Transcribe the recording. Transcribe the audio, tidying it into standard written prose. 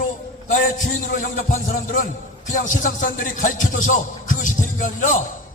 나의 주인으로 영접한 사람들은 그냥 세상 사람들이 가르쳐줘서 그것이 되는 게 아니라.